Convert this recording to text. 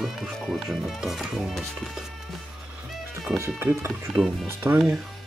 Пошкоджена. Так, що у нас тут? Така ось відкритка в чудовому стані.